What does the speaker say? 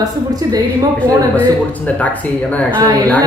Bus பிடிச்சி தைரியமா போனது. பஸ் பிடிச்சி இந்த டாக்ஸி, ஏன்னா ஆக்சுவலாக.